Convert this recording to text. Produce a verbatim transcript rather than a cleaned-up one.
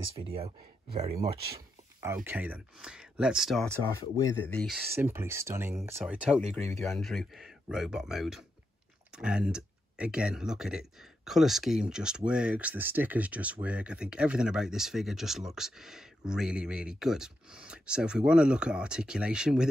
This video very much. Okay then, let's start off with the simply stunning, sorry, totally agree with you, Andrew, robot mode. And again, look at it. Color scheme just works, the stickers just work. I think everything about this figure just looks really, really good. So if we want to look at articulation with